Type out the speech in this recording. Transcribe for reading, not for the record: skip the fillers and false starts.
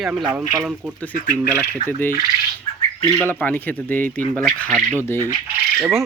আমি লালন পালন করতেছি, তিন বেলা খেতে দেই, তিন বেলা পানি খেতে দেই, তিন বেলা খাদ্য দেই এবং।